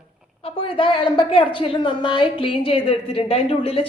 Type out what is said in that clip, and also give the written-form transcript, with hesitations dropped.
അപ്പോൾ ഇതാ എളമ്പക്ക ഇറച്ചിയെല്ലാം നന്നായി ക്ലീൻ ചെയ്തെടുത്തിട്ടുണ്ട്. അതിന്റെ ഉള്ളിലെ